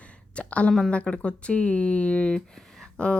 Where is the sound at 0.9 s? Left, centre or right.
Left.